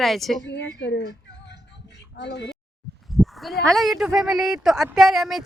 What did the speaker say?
છે. Hello YouTube family, તો અત્યારે અમે